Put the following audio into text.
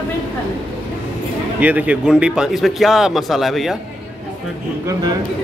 ये देखिए गुंडी पान, इसमें क्या मसाला है भैया? इसमें गुलकंद है।